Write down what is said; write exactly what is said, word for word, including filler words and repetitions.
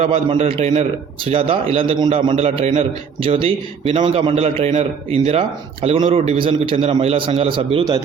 మండల ట్రైనర్ సుజాత, ఇల్లంతకుంట మండల ట్రైనర్ జ్యోతి, వీణవంక మండల ట్రైనర్ ఇందిరా, అలుగునూరు డివిజన్కు చెందిన మహిళా సంఘాల సభ్యులు తదితరులు.